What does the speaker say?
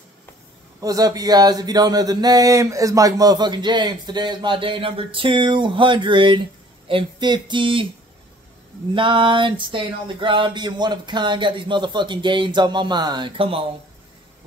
What's up, you guys? If you don't know the name, it's Michael motherfucking James. Today is my day number 259. Staying on the grind, being one of a kind. Got these motherfucking gains on my mind. Come on.